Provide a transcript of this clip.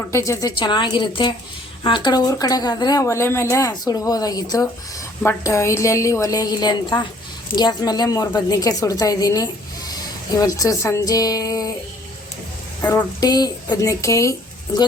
ರೊಟ್ಟಿ ಜೊತೆ ಚೆನ್ನಾಗಿರುತ್ತೆ. ಆ ಕಡೆ ಊರ ಕಡೆಗಾದರೆ ಒಲೆ ಮೇಲೆ ಸುಡ್ಬೋದಾಗಿತ್ತು. ಬಟ್ ಇಲ್ಲೆಲ್ಲಿ ಒಲೆ ಗಿಲೆ ಅಂತ ಗ್ಯಾಸ್ ಮೇಲೆ ಮೂರು ಬದನೆಕಾಯಿ ಸುಡ್ತಾಯಿದ್ದೀನಿ. ಇವತ್ತು ಸಂಜೆ ರೊಟ್ಟಿ ಬದನೆಕಾಯಿ.